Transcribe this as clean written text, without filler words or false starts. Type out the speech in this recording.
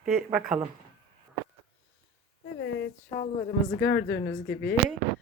Bir bakalım. Evet, şalvarımızı gördüğünüz gibi.